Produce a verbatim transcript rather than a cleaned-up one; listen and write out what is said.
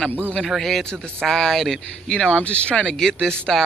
of moving her head to the side, and you know, I'm just trying to get this style.